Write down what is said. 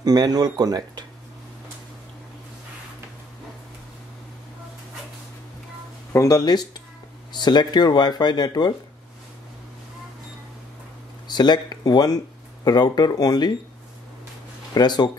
Manual connect. From the list, select your Wi-Fi network. Select one router only. Press OK.